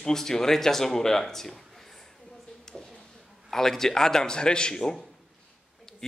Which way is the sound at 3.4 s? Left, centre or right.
Centre.